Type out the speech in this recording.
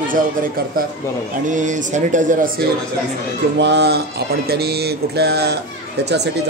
पूजा वगैरे करतात. आणि सॅनिटायझर असेल किंवा आपण त्यांनी कुठल्या त्याच्यासाठी.